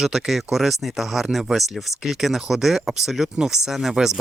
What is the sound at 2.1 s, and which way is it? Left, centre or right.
Speech, centre.